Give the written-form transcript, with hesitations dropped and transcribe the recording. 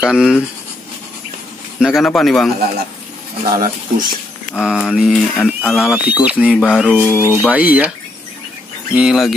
Makan apa nih, Bang? Ala-ala tikus. Ini ala-ala tikus nih, baru bayi ya. Ini lagi.